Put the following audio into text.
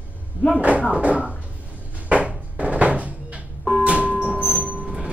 Yellow car park.